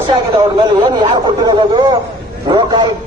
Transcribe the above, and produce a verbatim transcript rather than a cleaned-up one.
ಆಗಿದೆ ಅವ್ರ ಮೇಲೆ. ಏನು, ಯಾರು ಕೊಟ್ಟಿರೋದು ಅದು? ಲೋಕಾಯುಕ್ತ.